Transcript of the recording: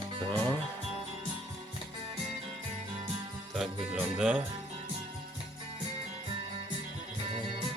No. Tak wygląda.